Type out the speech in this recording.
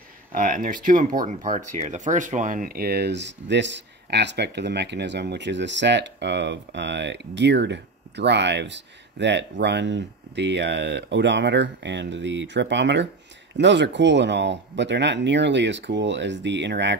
And there's two important parts here. The first one is this aspect of the mechanism, which is a set of geared drives that run the odometer and the tripometer. And those are cool and all, but they're not nearly as cool as the